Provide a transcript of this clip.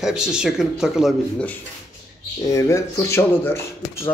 Hepsi sökülüp takılabilir. Ve fırçalıdır.